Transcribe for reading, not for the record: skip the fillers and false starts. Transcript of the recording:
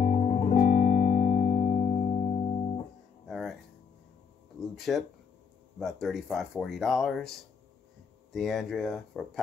All right, blue chip, about $35, $40. DeAndrea for